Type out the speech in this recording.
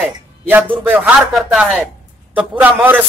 या दुर्व्यवहार करता है तो पूरा मौर्य।